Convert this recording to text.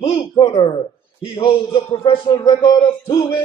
Blue corner. He holds a professional record of 2 wins.